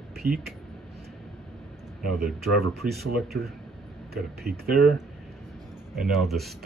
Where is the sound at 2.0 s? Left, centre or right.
Right.